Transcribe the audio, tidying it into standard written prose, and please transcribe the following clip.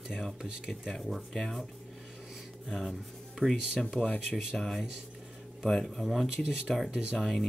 to help us get that worked out. Pretty simple exercise, but I want you to start designing.